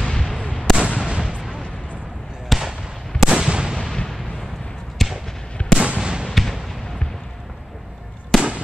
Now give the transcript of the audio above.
Yeah.